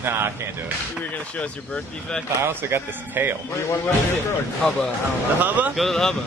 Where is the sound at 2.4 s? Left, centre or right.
Right.